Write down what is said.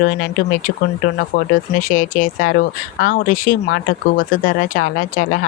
అంటూ మెచ్చుకుంటున్న ఫొటోస్ను షేర్ చేశారు. ఆ రిషి మాటకు వసుధర చాలా చాలా.